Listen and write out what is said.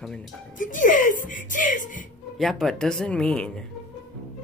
Come in the room. Yes! Yes! Yeah, but doesn't mean.